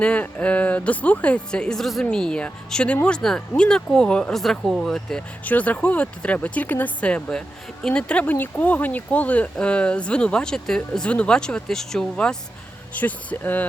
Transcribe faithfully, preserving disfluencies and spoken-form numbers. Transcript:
Не е, дослухається і зрозуміє, що не можна ні на кого розраховувати, що розраховувати треба тільки на себе. І не треба нікого ніколи е, звинувачити, звинувачувати, що у вас щось. Е,